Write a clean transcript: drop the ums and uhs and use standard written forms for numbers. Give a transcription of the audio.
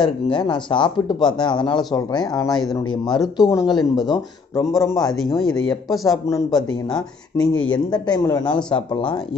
இருக்குங்க. நான் சாப்பிட்டு பார்த்தேன், அதனால் சொல்கிறேன். ஆனால் இதனுடைய மருத்துவ குணங்கள் என்பதும் ரொம்ப ரொம்ப அதிகம். இதை எப்போ சாப்பிடணுன்னு பார்த்தீங்கன்னா, நீங்கள் எந்த டைமில் வேணாலும் சாப்பிட்லாம்.